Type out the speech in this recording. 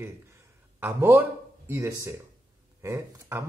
Amor y deseo. ¿Eh?